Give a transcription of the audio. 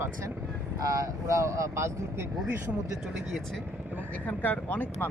পাচ্ছেন ওরা মাছ ধরতে গভীর সমুদ্রে চলে গিয়েছে এবং এখানকার অনেক মানুষ।